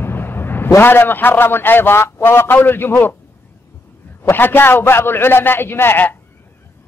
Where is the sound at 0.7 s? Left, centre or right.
Left.